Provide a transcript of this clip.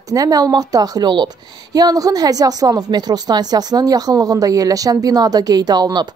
Xəttinə məlumat daxil olub. Yanğın Həzi Aslanov metro stansiyasının yaxınlığında yerləşən binada qeydə alınıb.